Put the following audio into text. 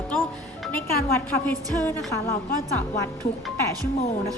ก็ในการวัด cuff pressure นะคะ เราก็จะวัดทุก 8 ชั่วโมงนะคะ